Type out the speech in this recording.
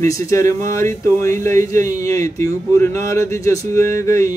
निश्चर मारी तोहि लई जइये, तिहु पुर नारद जसु गई।